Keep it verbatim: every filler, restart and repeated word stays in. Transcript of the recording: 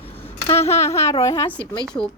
ห้าห้าห้าร้อยห้าสิบไม่ชุบ